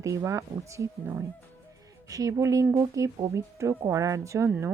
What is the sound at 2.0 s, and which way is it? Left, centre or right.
Speech, right.